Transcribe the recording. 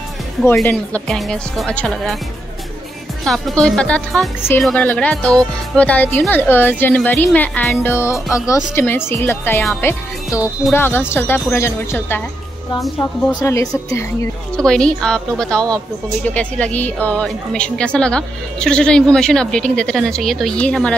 Golden मतलब कहेंगे इसको, अच्छा लग रहा है। तो आप लोग को भी पता था सेल वगैरह लग रहा है, तो मैं बता देती हूँ ना, जनवरी में एंड अगस्त में सेल लगता है यहाँ पे। तो पूरा अगस्त चलता है, पूरा जनवरी चलता है। आराम से आप बहुत सारा ले सकते हैं ये। तो कोई नहीं, आप लोग बताओ आप लोग को वीडियो कैसी लगी और इन्फॉर्मेशन कैसा लगा। छोटे छोटे इन्फॉर्मेशन अपडेटिंग देते रहना चाहिए। तो ये हमारा।